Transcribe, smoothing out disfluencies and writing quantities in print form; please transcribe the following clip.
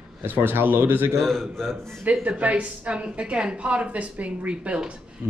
As far as how low does it go? That's The base, again, part of this being rebuilt.